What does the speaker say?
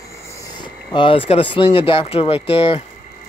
It's got a sling adapter right there.